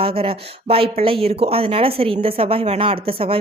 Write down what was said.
ஆகிற வாய்ப்பெல்லாம் இருக்கும். அதனால சரி இந்த செவ்வாய் வேணாம், அடுத்த செவ்வாய்.